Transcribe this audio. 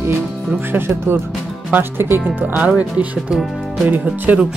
এই রূপসা সেতুর পাশ থেকে কিন্তু আরও একটি সেতু তৈরি হচ্ছে।